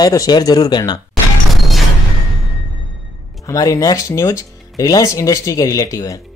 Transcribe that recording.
आए तो शेयर जरूर करना। हमारी next news Reliance industry के रिलेटिव है।